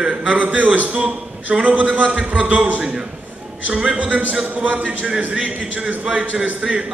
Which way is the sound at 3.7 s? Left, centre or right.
Right.